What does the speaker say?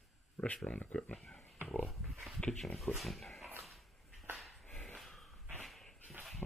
Restaurant equipment or kitchen equipment.